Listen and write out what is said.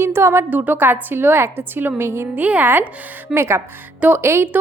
কিন্তু আমার দুটো কাজ ছিল, একটা ছিল মেহেন্দি অ্যান্ড মেকআপ। তো এই তো।